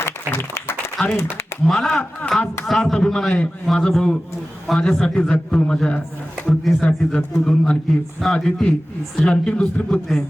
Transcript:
आणि मला आज सार्थ अभिमान आहे, माझा भाऊ माझ्यासाठी जगतो, माझ्या पुतणीसाठी जगतो. दोन आणखी अदिती, तुझी आणखी दुसरी पुतणी आहे.